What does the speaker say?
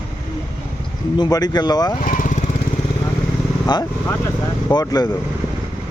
నువ్వు బడికి వెళ్ళవా? పోవట్లేదు.